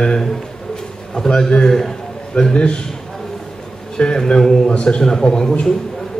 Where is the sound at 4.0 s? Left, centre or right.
Left.